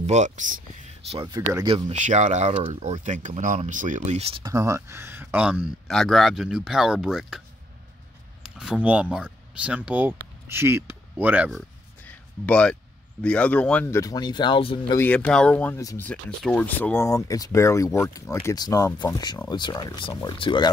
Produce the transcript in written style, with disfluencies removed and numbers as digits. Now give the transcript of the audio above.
Bucks. So I figured I'd give them a shout out or thank them anonymously at least. I grabbed a new power brick from Walmart. Simple, cheap, whatever. But the other one, the 20,000 milliamp hour one, that's been sitting in storage so long, it's barely working. Like, it's non-functional. It's around here somewhere too. I got